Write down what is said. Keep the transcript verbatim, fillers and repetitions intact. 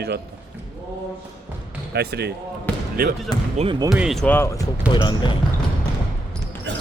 좋았다. Nice 리. 리 몸이 몸이 좋아 좋고 이러는데.